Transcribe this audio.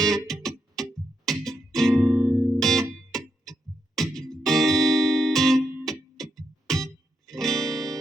(no speech)